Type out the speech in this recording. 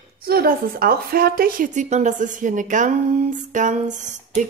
So, das ist auch fertig. Jetzt sieht man, das ist hier eine ganz, ganz dicke.